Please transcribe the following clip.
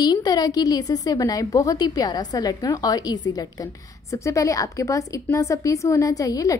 तीन तरह की लेसेस से बनाए बहुत ही प्यारा सा लटकन और इजी लटकन। सबसे पहले आपके पास इतना सा पीस होना चाहिए।